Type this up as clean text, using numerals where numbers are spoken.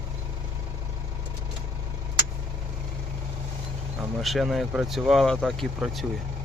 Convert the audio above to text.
А машина як працювала, так і працює.